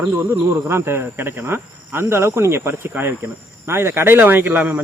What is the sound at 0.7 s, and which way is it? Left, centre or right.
Cricket, right.